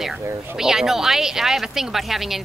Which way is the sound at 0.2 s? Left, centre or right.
Right.